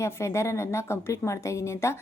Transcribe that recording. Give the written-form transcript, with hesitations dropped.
Feather ಅನ್ನೋದನ್ನ complete ಮಾಡ್ತಾಯಿದ್ದೀನಿ ಅಂತ.